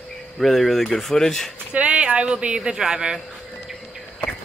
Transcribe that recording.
Really, really good footage. Today I will be the driver.